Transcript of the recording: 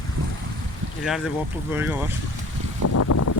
İleride bir otluk bölge var.